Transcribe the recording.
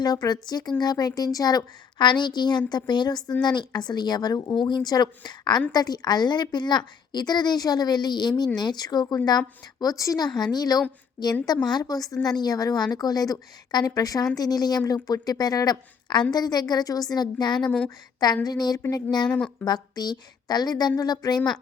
ప్రత్యేకంగా పెట్టించారు. హనీకి అంత పేరు వస్తుందని అసలు ఎవరు ఊహించరు. అంతటి అల్లరి పిల్ల, ఇతర దేశాలు వెళ్ళి ఏమీ నేర్చుకోకుండా వచ్చిన హనీలో ఎంత మార్పు వస్తుందని ఎవరూ అనుకోలేదు. కానీ ప్రశాంతి నిలయంలో పుట్టి పెరగడం, అందరి దగ్గర చూసిన జ్ఞానము, తండ్రి నేర్పిన జ్ఞానము, భక్తి, తల్లిదండ్రుల ప్రేమ.